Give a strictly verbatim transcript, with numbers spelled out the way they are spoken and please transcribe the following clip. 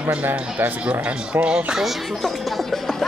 Mennään tässä Grandpa.